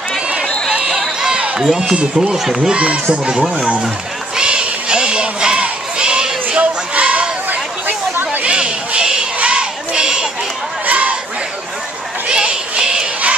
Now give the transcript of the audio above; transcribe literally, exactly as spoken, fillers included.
The option to Thorpe, and he'll gain some of the ground.